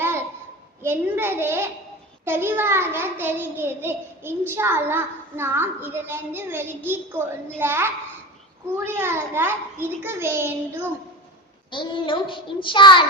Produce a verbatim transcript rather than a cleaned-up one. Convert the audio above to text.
என்பது தெளிவாக தெரிகிறது. இன்ஷா அல்லாஹ் நாம் இதிலிருந்து விலகிக் கொள்ள கூடியவர்களாக இருக்க வேண்டும். இன்னும் இன்ஷா.